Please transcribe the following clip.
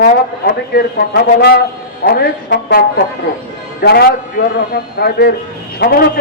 অনেকের কথা বলা, অনেক সংবাদপত্র যারা জিয়াউর রহমান সাহেবের সমালোচনা।